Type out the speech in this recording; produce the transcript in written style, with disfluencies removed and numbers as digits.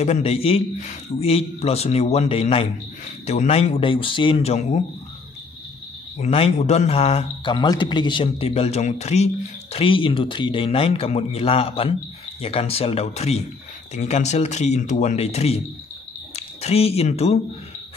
7 dei 8, u 8 plus une 1 dei 9. Te u 9 u dei u sien jong u, u 9 u don ha ka multiplication table jong u 3, 3 into 3 dei 9, ka mut ngi lah ban ïa cancel da u 3. Te ngi cancel 3 into 1 dei 3. 3 into